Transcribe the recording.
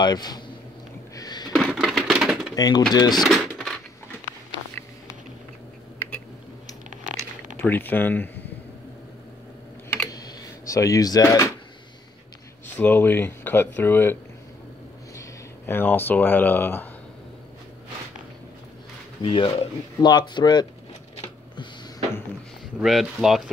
Angle disc, pretty thin. So I used that, slowly cut through it, and also I had the lock thread, red lock.